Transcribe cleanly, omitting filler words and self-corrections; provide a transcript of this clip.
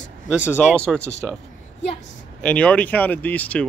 This is all sorts of stuff. Yes. And you already counted these two.